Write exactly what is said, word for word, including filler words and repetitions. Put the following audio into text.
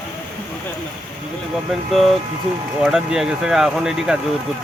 বিগত গভর্নমেন্ট তো কিছু অর্ডার দিয়ে গেছে, এখন এটি কার্যকর করতে।